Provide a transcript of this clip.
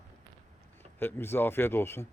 Hepimize afiyet olsun.